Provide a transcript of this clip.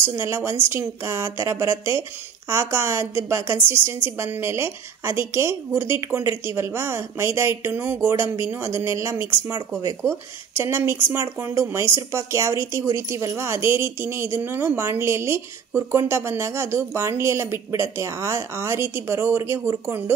ಒಂದು ಸ್ಟ್ರಿಂಗ್ ಆ ಥರ ಬರುತ್ತೆ. ಆ ಕನ್ಸಿಸ್ಟೆನ್ಸಿ ಬಂದಮೇಲೆ ಅದಕ್ಕೆ ಹುರಿದಿಟ್ಕೊಂಡಿರ್ತೀವಲ್ವ ಮೈದಾ ಹಿಟ್ಟನ್ನು ಗೋಡಂಬಿನೂ ಅದನ್ನೆಲ್ಲ ಮಿಕ್ಸ್ ಮಾಡ್ಕೋಬೇಕು. ಚೆನ್ನಾಗಿ ಮಿಕ್ಸ್ ಮಾಡಿಕೊಂಡು ಮೈಸೂರು ಪಾಕ್ ಯಾವ ರೀತಿ ಹುರಿತೀವಲ್ವ ಅದೇ ರೀತಿಯೇ ಇದನ್ನು ಬಾಣಲಿಯಲ್ಲಿ ಹುರ್ಕೊಳ್ತಾ ಬಂದಾಗ ಅದು ಬಾಣಲಿ ಎಲ್ಲ ಬಿಟ್ಬಿಡತ್ತೆ. ಆ ರೀತಿ ಬರೋವರೆಗೆ ಹುರ್ಕೊಂಡು.